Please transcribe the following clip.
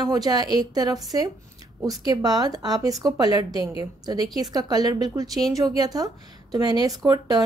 हो जाए एक तरफ से, उसके बाद आप इसको पलट देंगे। तो देखिए इसका कलर बिल्कुल चेंज हो गया था, तो मैंने इसको टर्न।